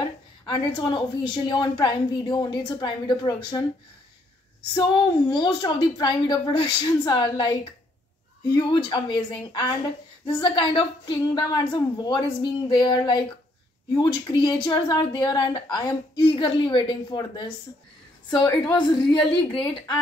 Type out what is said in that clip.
And it's on officially on Prime Video only. It's a Prime Video production. So most of the Prime Video productions are like huge, amazing, and this is a kind of kingdom and some war is being there, like huge creatures are there, and I am eagerly waiting for this. So it was really great.